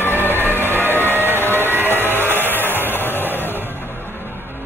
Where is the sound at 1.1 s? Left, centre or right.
Right.